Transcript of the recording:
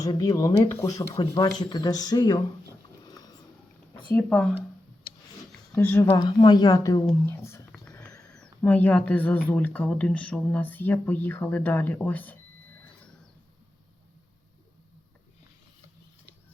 Вже білу нитку, щоб хоч бачити, де шию. Типа, ти жива, моя ти умниця. Моя ти зозулька. Один шов у нас є, поїхали далі. Ось.